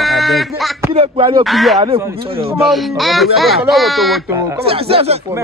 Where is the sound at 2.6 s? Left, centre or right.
Centre.